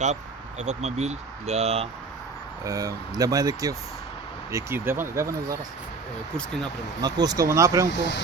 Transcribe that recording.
Евакмобіль для медиків, які де вони зараз? Курський напрямок. На Курському напрямку.